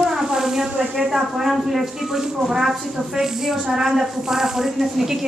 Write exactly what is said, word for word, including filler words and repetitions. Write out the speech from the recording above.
Μπορώ να πάρω μια πλακέτα από έναν βουλευτή που έχει υπογράψει το ΦΕΚ διακόσια σαράντα που παραχωρεί την εθνική.